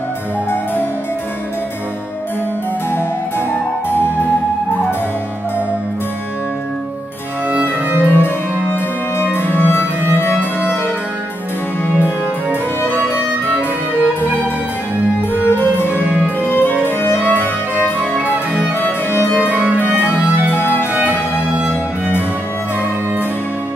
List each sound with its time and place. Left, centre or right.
3.9 s music: left
8.0 s harpsichord: left
9.2 s music: left
15.1 s music: left
17.7 s music: right
19.2 s music: left
19.5 s music: right
20.0 s music: left